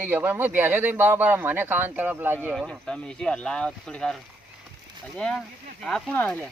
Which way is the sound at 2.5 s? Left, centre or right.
Centre.